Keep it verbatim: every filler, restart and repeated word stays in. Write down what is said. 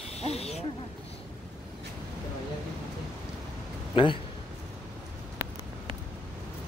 Pero ayer dijo así. ¿Eh?